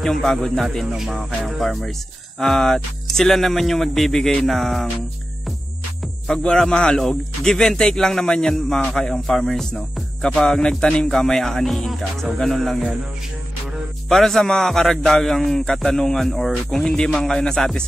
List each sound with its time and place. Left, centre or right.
0.0 s speech: centre
6.2 s a man's voice: centre
11.1 s speech: centre
14.0 s a man's voice: centre
16.9 s a man's voice: centre